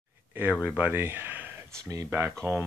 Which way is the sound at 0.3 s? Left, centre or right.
Right.